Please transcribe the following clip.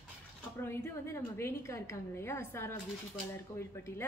அப்புறம் இது வந்து நம்ம வேணிக்கா இருக்காங்க இல்லையா, சாரா பியூட்டி பார்லர் கோவில்பட்டியில்.